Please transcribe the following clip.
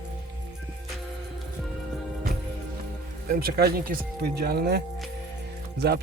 Ten przekaźnik jest odpowiedzialny za